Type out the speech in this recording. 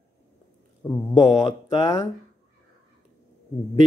Bota.